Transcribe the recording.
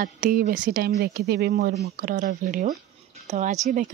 ରାତି ବେଶୀ ଟାଇମ୍ ଦେଖିଥିବେ ମୋର୍ ମକରର ଭିଡ଼ିଓ। ତ ଆଜି ଦେଖ।